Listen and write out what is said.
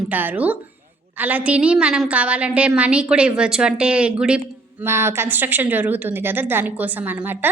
ఉంటారు. అలా తిని మనం కావాలంటే మనీ కూడా ఇవ్వచ్చు. అంటే గుడి కన్స్ట్రక్షన్ జరుగుతుంది కదా, దానికోసం అనమాట.